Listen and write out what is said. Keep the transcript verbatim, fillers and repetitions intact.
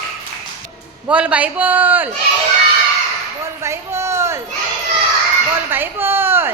बोल बाई बोल, बोल बाई बोल, बोल बाई बोल.